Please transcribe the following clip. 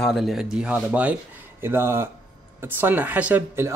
هذا اللي عندي هذا pipe، إذا تصنع حسب.